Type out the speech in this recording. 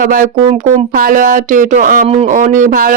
সবাই খুব খুব ভালো আছে। তো আমি অনেক ভালো।